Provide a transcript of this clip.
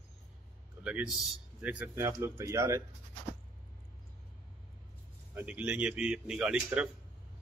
तो लगेज देख सकते हैं आप लोग तैयार है और निकलेंगे अभी अपनी गाड़ी की तरफ।